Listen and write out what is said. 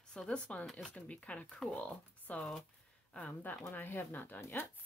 So this one is going to be kind of cool. So that one I have not done yet.